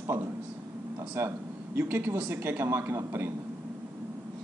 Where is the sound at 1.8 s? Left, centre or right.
Right.